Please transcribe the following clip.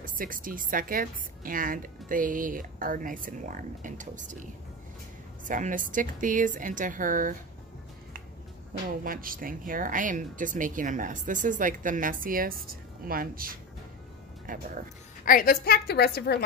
60 seconds, and they are nice and warm and toasty. So I'm gonna stick these into her little lunch thing here. I am just making a mess. This is like the messiest lunch ever. All right, let's pack the rest of her